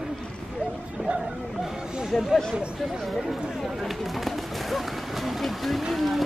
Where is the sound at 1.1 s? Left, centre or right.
Right.